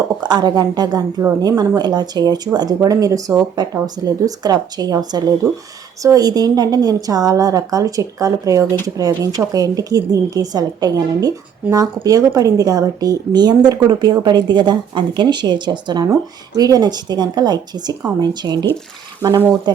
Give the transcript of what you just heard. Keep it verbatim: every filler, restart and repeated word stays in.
ఒక అరగంట గంటలోనే మనము ఎలా చేయొచ్చు. అది కూడా మీరు సోప్ పెట్ట అవసరం లేదు, స్క్రబ్ చేయ అవసరం లేదు. సో ఇదేంటంటే నేను చాలా రకాల చిట్కాలు ప్రయోగించి ప్రయోగించి ఒక ఇంటికి దీనికి సెలెక్ట్ అయ్యానండి. నాకు ఉపయోగపడింది కాబట్టి మీ అందరికి కూడా ఉపయోగపడింది కదా, అందుకని షేర్ చేస్తున్నాను. వీడియో నచ్చితే కనుక లైక్ చేసి కామెంట్ చేయండి. మనము.